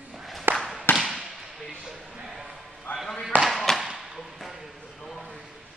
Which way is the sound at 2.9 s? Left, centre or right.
Left.